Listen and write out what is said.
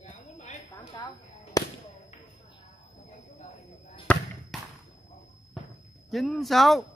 9-6.